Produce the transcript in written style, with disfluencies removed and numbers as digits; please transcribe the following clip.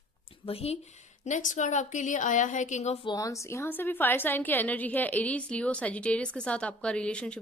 वहीं next card आपके लिए आया है king of wands. यहाँ से भी फायर साइन की एनर्जी है। एरीज, लियो, सैजिटेरियस के साथ आपका रिलेशनशिप।